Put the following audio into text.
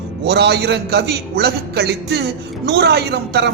ஓராயிரம் கவி உலகுக்களித்து 100,000 தரம்.